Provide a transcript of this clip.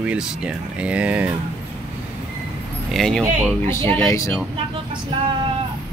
Wheels niya. Ayan. Ayan yung four wheels niya, guys. Oh. Kasla.